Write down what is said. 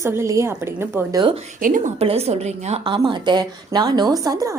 சொல்லலையே அப்படின்னு போது, என்ன மாப்பிள்ள சொல்றீங்க? ஆமா அத்தை, நானும் சந்திரா.